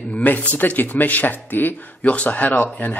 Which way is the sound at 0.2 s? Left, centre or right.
Left.